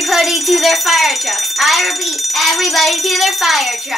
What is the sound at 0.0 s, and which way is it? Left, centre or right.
Speech, centre.